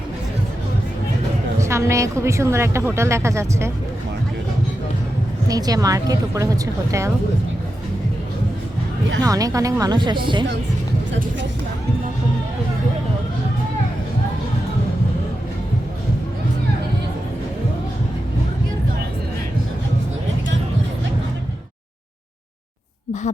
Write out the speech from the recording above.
সামনে খুবই সুন্দর একটা হোটেল দেখা যাচ্ছে। নিচে মার্কেট, উপরে হচ্ছে হোটেল। অনেক অনেক মানুষ আসছে।